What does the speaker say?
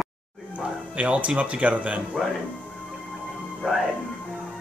They all team up together then. Running. Riding.